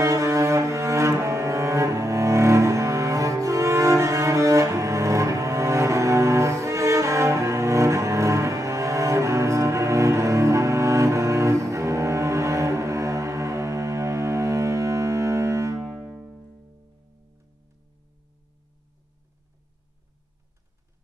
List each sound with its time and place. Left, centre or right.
0.0 s cello: right
16.0 s music: centre